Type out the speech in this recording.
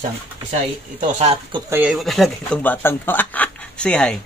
Isa ito, sa ko kaya ilalagay itong batang to. Say hi.